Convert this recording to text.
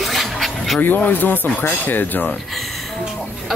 Bro, you always doing some crackhead junk.